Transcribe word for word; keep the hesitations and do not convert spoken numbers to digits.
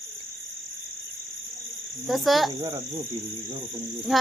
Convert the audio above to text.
तसं घरात झोप येते, घर कोणी.